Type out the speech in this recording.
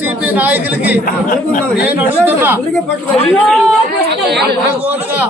YCP నాయకులకి నేను అడుగుతున్నా, అడ్డగోలుగా.